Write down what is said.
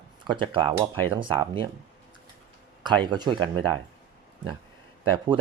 ก็จะกล่าวว่าภัยทั้งสามเนี้ย ใครก็ช่วยกันไม่ได้ นะแต่ผู้